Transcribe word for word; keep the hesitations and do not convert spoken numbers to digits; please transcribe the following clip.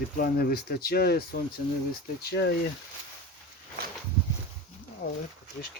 Тепла не вистачає, сонця не вистачає. Ну, але потрішки.